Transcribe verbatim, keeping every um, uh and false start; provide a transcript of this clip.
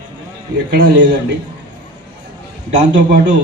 ఎక్కడా లేదండి. దాంతోపాటు.